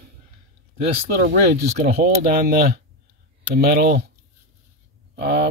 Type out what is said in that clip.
This little ridge is going to hold on the metal